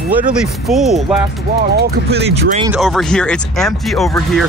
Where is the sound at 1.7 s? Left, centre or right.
Right.